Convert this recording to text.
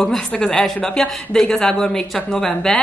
Vlogmasnak az első napja, de igazából még csak november.